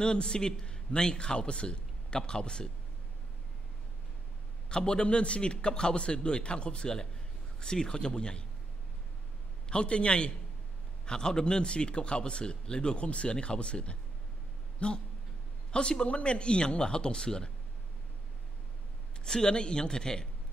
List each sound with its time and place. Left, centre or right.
0.0 s a man's voice: left
4.6 s speech: left
9.7 s speech: left
19.2 s speech: left